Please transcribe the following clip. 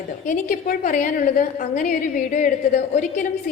എനിക്കിപ്പോൾ പറയാനുള്ളത്, അങ്ങനെ ഒരു വീഡിയോ എടുത്തത് ഒരിക്കലും.